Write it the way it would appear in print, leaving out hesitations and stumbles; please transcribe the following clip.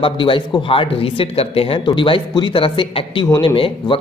आप डिवाइस को hard reset करते हैं तो डिवाइस पूरी तरह से एक्टिव होने में वक्त